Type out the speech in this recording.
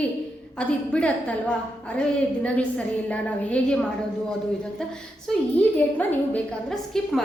ಅದು ಇದ್ಬಿಡತ್ತಲ್ವಾ, ಅರೆ ದಿನಗಳು ಸರಿ ಇಲ್ಲ, ನಾವು ಹೇಗೆ ಮಾಡೋದು ಅದು ಇದು ಅಂತ. ಸೊ ಈ ಡೇಟ್ನ ನೀವು ಬೇಕಂದ್ರೆ ಸ್ಕಿಪ್.